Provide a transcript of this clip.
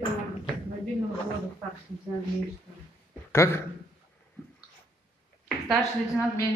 Мобильного взвода старший лейтенант Меньшикова. Как? Старший лейтенант.